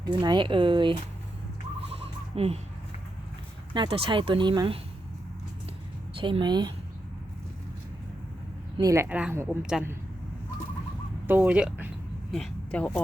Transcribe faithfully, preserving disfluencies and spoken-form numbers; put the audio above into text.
อยู่ไหนเอ่ย อืม น่าจะใช่ตัวนี้มั้ง ใช่ไหม นี่แหละราหูอมจันทร์ โตเยอะ เนี่ยจะเอาออก